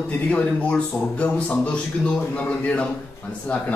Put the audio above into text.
തിരികെ വരുമ്പോൾ സ്വർഗവും സന്തോഷിക്കുന്നു എന്ന് നമ്മൾ എന്ത് ചെയ്യണം? മനസ്സിലാക്കണം.